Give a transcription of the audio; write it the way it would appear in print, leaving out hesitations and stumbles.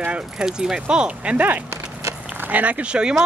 Out because you might fall and die. And I could show you them all.